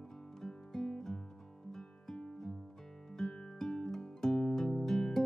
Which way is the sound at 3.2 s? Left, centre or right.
Centre.